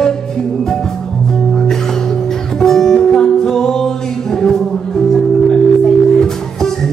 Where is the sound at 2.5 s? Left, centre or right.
Centre.